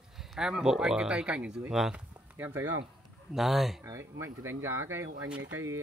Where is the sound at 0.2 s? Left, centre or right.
Centre.